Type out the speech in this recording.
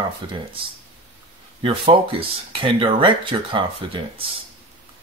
Confidence. Your focus can direct your confidence.